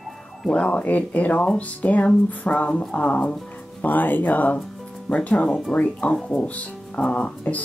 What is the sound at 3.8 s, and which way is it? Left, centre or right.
Speech, left.